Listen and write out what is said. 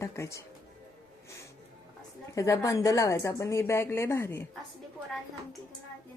टाकायची. त्याचा बंद लावायचा, पण ही बॅग लय भारी आहे. असली पोरांना धमकी देऊन.